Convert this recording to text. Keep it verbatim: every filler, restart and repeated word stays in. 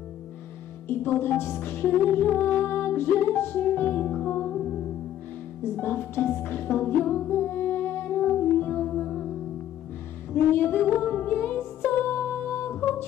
I podać z krzyża grzesznikom zbawcze skrwawione ramiona. Nie było miejsca choć